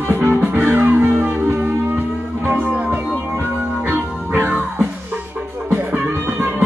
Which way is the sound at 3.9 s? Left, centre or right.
Right.